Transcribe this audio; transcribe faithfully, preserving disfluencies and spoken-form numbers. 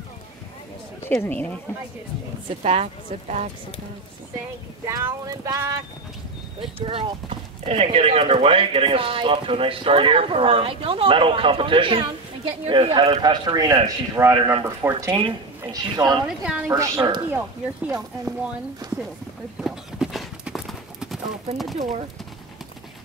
She doesn't eat anything. Sit back, sit back, sit back. Sit Sink down and back. Good girl. And getting underway, getting us off to a nice start here for our medal competition. We have Heather Pastorino. She's rider number fourteen, and she's on Tone it down and get your first serve. heel, your heel, and one, two. Good girl. Open the door.